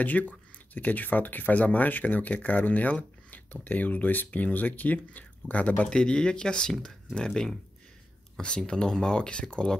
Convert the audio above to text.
Dico. Isso aqui é de fato o que faz a mágica, né? O que é caro nela. Então tem os dois pinos aqui, lugar da bateria e aqui a cinta, né? Bem, uma cinta normal aqui você coloca.